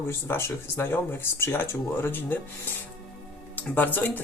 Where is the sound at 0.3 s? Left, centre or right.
Left.